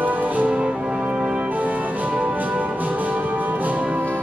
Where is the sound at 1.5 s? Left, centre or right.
Right.